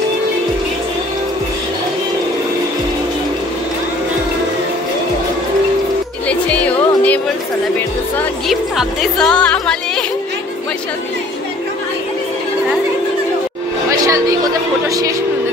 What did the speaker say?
यसले चाहिँ हो नेबर्सहरूलाई भेट्दैछ, गिफ्ट थाप्दैछ आमाले। मैशालदीको चाहिँ फोटो सेसन हुँदैछ।